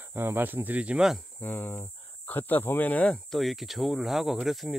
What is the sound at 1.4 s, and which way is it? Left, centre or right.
Speech, left.